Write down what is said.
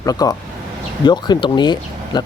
แล้วก็ ยกขึ้นตรงนี้แล้ว